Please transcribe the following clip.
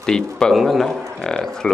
ទីពឹងណា។